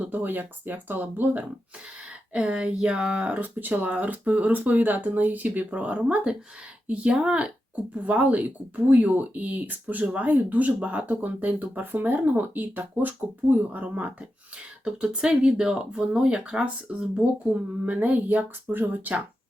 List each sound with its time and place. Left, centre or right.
0.0 s speech: right
2.3 s speech: centre
14.8 s speech: centre